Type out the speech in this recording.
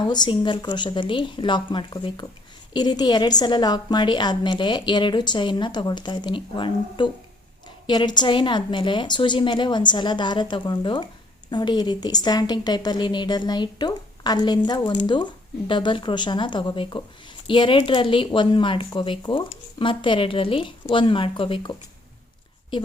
ನಾವು single ಕ್ರೋಶದಲ್ಲಿ lock ಮಾಡ್ಕೋಬೇಕು. ಈ ರೀತಿ ಎರಡು ಸಲ ಲಾಕ್ ಮಾಡಿ ಆದಮೇಲೆ ಎರಡು ಚೈನ್ನ ತಗೊಳ್ತಾ ಇದ್ದೀನಿ. 1 2 ಎರಡು ಚೈನ್ ಆದಮೇಲೆ ಸೂಜಿ ಮೇಲೆ ಒಂದು ಸಲ ದಾರ ತಗೊಂಡು ನೋಡಿ, ಈ ರೀತಿ ಸ್ಲ್ಯಾಂಟಿಂಗ್ ಟೈಪಲ್ಲಿ ನೀಡಲ್ನ ಇಟ್ಟು ಅಲ್ಲಿಂದ ಒಂದು ಡಬಲ್ ಕ್ರೋಶನ ತಗೋಬೇಕು. ಎರಡರಲ್ಲಿ ಒಂದು ಮಾಡ್ಕೋಬೇಕು, ಮತ್ತೆರಡರಲ್ಲಿ ಒಂದು ಮಾಡ್ಕೋಬೇಕು.